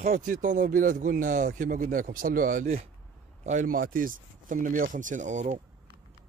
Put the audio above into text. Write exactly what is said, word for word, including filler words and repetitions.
خوتي طوموبيلات قلنا كيما قلنا لكم صلوا عليه. هاي الماتيز ثمنمية وخمسين اورو.